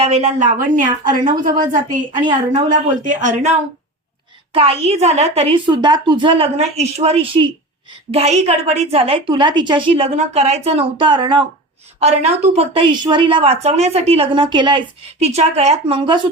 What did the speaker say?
त्यावेळेला लावण्या अर्णवजवळ जाते आणि अर्णवला बोलते, अर्णव, काही झालं तरी सुद्धा तुझं लग्न ईश्वरीशी घाई गडबडीत झालंय. तुला तिच्याशी लग्न करायचं नव्हतं अर्णव. अर्णव, तू फक्त ईश्वरीला वाचवण्यासाठी लग्न केलंयस. तिच्या गळ्यात मंगळसूत्र.